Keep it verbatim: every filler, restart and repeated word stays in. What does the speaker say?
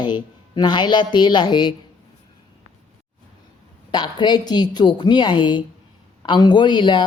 आहे. न्हायला तेल आहे. टाकळ्याची चोखणी आहे. आंघोळीला.